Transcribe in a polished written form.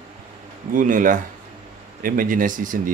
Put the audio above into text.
Gunalah imajinasi sendiri.